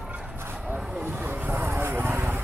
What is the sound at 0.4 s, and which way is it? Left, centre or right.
Bow-wow, right.